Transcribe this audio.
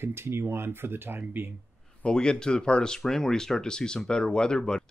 Continue on for the time being. Well, we get to the part of spring where you start to see some better weather, but